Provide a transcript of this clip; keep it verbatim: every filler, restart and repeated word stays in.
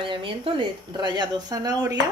Acompañamiento le he rallado zanahoria.